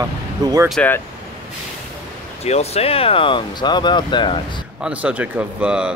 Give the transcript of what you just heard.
Who works at Jill Sam's. How about that? On the subject of